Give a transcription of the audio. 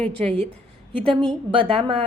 घ्यायचे आहेत. इथं मी बदाम.